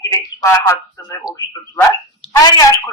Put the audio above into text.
Ve ihbar hattını oluşturdular. Her yaş